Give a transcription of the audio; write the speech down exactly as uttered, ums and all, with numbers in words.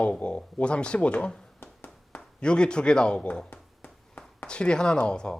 나오고 오, 삼, 십오죠. 육이 두 개 나오고 칠이 하나 나와서.